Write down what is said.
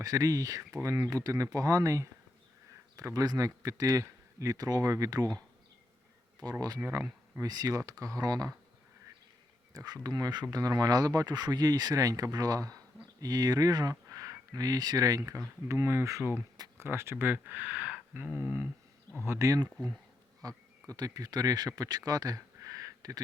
Ось рій повинен бути непоганий, приблизно як 5-літрове відро по розмірам. Висіла така грона. Так що думаю, що буде нормально. Але бачу, що є і сіренька бджола. Є і рижа, але є і сіренька. Думаю, що краще би, ну, годинку, а то й півтори ще почекати. Ти тоді.